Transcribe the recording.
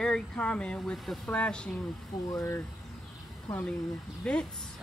Very common with the flashing for plumbing vents.